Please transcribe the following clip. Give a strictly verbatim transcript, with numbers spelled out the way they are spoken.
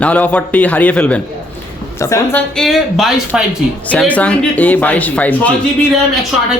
নাহলে অফারটি হারিয়ে ফেলবেন। তারপর? স্যামসাং এ বাইশ five G. Samsung A বাইশ five G। ছয় জিবি র্যাম, একশো আঠাশ।